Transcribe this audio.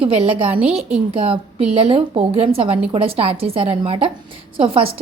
వెళ్ళగానే ఇంకా పిల్లలు ప్రోగ్రామ్స్ అవన్నీ కూడా స్టార్ట్ చేశారనమాట. So first.